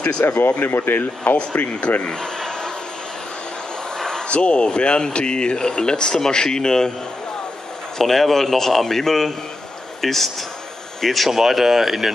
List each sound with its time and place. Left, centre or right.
0.6 s speech: left
1.2 s speech: left
2.0 s a sound: centre
4.0 s a sound: centre
4.3 s speech: left; by 6.9 s centre
8.0 s speech: centre